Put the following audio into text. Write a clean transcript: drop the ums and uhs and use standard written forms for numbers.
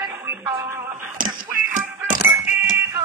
We are.